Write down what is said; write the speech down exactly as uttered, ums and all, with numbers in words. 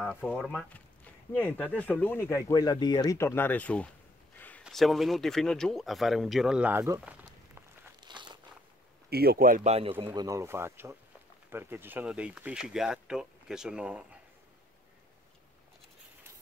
Forma. Niente, adesso l'unica è quella di ritornare su. Siamo venuti fino giù a fare un giro al lago. Io qua il bagno comunque non lo faccio perché ci sono dei pesci gatto che sono.